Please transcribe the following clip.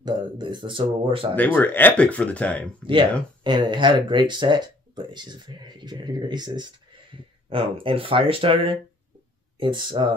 The Civil War sides. They were epic for the time. Yeah, know? And it had a great set, but it's just very, very racist. And Firestarter, it's.